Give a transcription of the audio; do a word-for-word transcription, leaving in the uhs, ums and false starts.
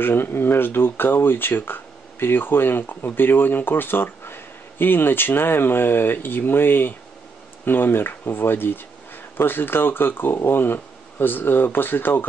Между кавычек переходим, переводим курсор и начинаем I M E I номер вводить. После того, как он, после того,